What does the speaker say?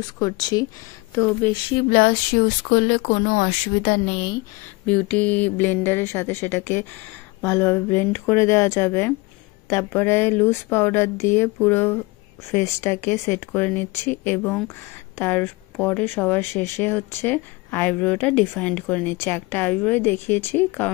করছি। তো বেশি ব্লাশ ইউজ করলে কোনো অসুবিধা নেই, বিউটি ব্লেন্ডারের সাথে সেটাকে ভালোভাবে ব্লেন্ড করে দেওয়া যাবে। তারপরে লুজ পাউডার দিয়ে পুরো ফেসটাকে সেট করে নিচ্ছি এবং তারপরে সবার শেষে হচ্ছে আইব্রোটা ডিফাইন্ড করে নিচ্ছি। একটা আইব্রোই দেখিয়েছি, কারণ।